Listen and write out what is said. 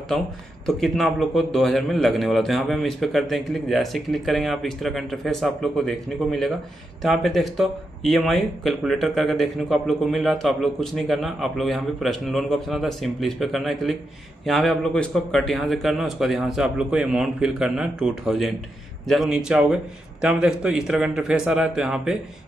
हूँ तो कितना आप लोग को 2000 में लगने वाला। तो यहाँ पे हम इस पर करते हैं क्लिक। जैसे क्लिक करेंगे आप इस तरह का इंटरफेस आप लोग को देखने को मिलेगा। तो यहाँ पे देखते हो EMI calculator करके देखने को आप लोग को मिल रहा है। तो आप लोग कुछ नहीं करना, आप लोग यहाँ पे पर्सनल लोन का ऑप्शन आता है, सिंपली इस पर करना है क्लिक। यहाँ पे आप लोग को इसको कट यहाँ से करना है, उसके बाद यहाँ से आप लोग को अमाउंट फिल करना है 2000। जब नीचे आओगे तो यहाँ पे देखते हो इस तरह का इंटरफेस आ रहा है। तो यहाँ पे